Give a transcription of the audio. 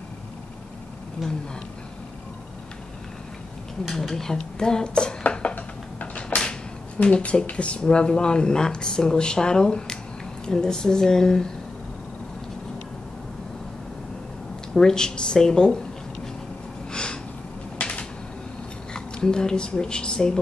Blend that. Okay, now that we have that, I'm going to take this Revlon Matte Single Shadow, and this is in Rich Sable. And that is Rich Sable.